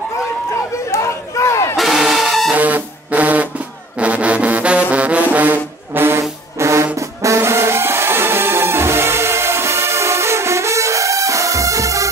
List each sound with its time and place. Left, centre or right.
0.9 s a sound: left
1.8 s crowd: centre
2.5 s a sound: right
4.0 s music: right
6.6 s brass instrument: right
7.3 s music: right